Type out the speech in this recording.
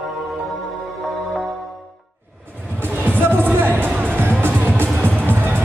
Запускай!